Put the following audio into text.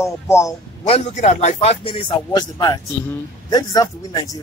But when looking at like 5 minutes and watch the match, they deserve to win Nigeria.